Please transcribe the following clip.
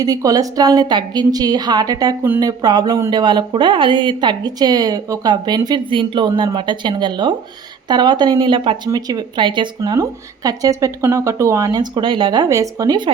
ఇది కొలెస్ట్రాల్ని తగ్గించి heart attack ఉండే ప్రాబ్లం ఉండే వాళ్ళకు కూడా అది తగ్గించే ఒక బెనిఫిట్ దీంట్లో ఉందన్నమాట శనగల్లో. తర్వాత నేను ఇలా పచ్చిమిర్చి ఫ్రై చేసుకున్నాను. కట్ చేసి పెట్టుకున్న ఒక 2 ఆనియన్స్ కూడా ఇలాగా వేసుకొని ఫ్రై.